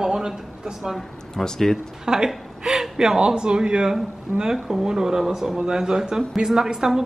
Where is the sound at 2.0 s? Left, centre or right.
Centre.